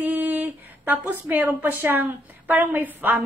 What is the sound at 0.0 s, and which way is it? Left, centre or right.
A woman's voice, right.